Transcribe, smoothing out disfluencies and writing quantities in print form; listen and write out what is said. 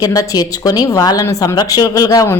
కింద చేర్చుకొని వాళ్ళను సంరక్షకులుగా.